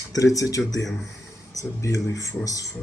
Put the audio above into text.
31. Це білий фосфор.